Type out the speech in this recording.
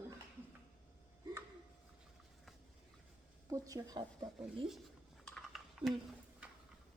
Put your hat properly.